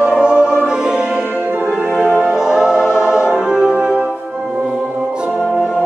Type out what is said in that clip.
に。